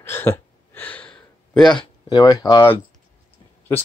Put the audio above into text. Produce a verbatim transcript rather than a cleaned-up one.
But yeah, anyway, uh, just